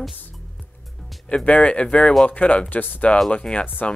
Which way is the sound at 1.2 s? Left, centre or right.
Left.